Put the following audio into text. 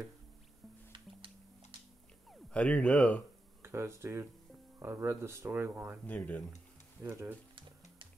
How do you know? Cause, dude, I read the storyline. No, you didn't. Yeah, dude.